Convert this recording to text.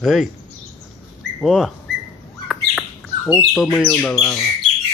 Ei, ó, ó o tamanho da lava.